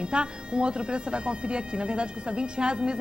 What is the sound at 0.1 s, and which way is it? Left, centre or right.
Speech, right.